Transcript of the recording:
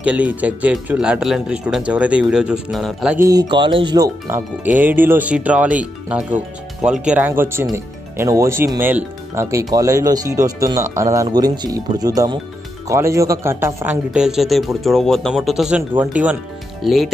వెళ్ళి చెక్ చేయొచ్చు. Lateral entry students ఎవరైతే ఈ వీడియో చూస్తున్నారో. అలాగే ఈ కాలేజ్లో నాకు ఏఐడిలో సీట్ రావాలి, నాకు 12K rank వచ్చింది, నేను ఓసీ మేల్, నాకు ఈ కాలేజ్లో సీట్ వస్తుందా అన్న దాని గురించి ఇప్పుడు చూద్దాము. కాలేజ్ యొక్క cut off rank details అయితే ఇప్పుడు చూడబోతున్నాము. 2021 లేటెస్ట్.